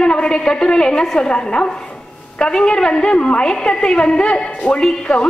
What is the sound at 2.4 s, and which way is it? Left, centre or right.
A woman's voice, centre.